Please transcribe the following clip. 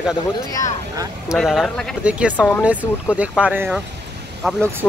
अद्भुत नज़ारा। तो देखिए सामने से ऊँट को देख पा रहे हैं आप लोग।